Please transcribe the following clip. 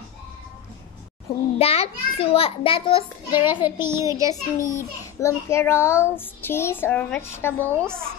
That was the recipe. You just need lumpia rolls, cheese, or vegetables.